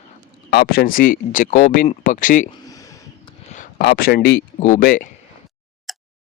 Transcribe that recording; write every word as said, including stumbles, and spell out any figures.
Option C ಜಕೋಬಿನ್ ಪಕ್ಷಿ, option D ಗೂಬೆ.